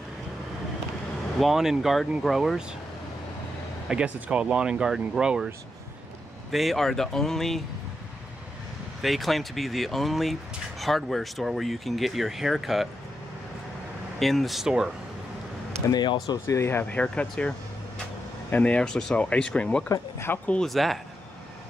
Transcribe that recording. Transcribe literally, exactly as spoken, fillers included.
Lawn and Garden Growers. I guess it's called Lawn and Garden Growers. They are the only, they claim to be the only hardware store where you can get your hair cut in the store. And they also see they have haircuts here. And they actually sell ice cream. What kind, how cool is that?